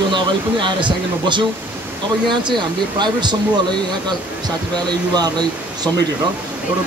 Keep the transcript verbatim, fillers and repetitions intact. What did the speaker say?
योभन्दा अगाडि पनि आएर स्याङ्गेलमा बस्यौँ। अब यहाँ चाहिँ हामीले प्राइभेट समूहलाई, यहाँका साथीभाइलाई, युवाहरूलाई समेटेर एउटा।